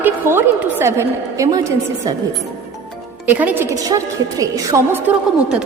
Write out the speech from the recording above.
24x7 emergency service. এখানে চিকিৎসার ক্ষেত্রে সমস্ত রকম অত্যাধুনিক।